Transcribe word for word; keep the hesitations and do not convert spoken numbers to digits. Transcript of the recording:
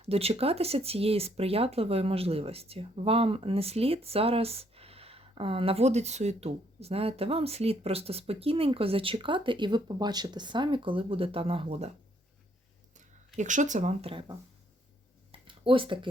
Дочекатися цієї сприятливої можливості. Вам не слід зараз наводить суєту. Знаєте, вам слід просто спокійненько зачекати, і ви побачите самі, коли буде та нагода. Якщо це вам треба. Ось такий.